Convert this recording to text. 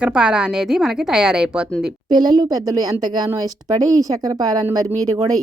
చక్కెరపార అనేది మనకి తయారైపోతుంది. పిల్లలు పెద్దలు ఎంతగానో ఇష్టపడి ఈ చక్కెరపారాన్ని మరి మీరు కూడా.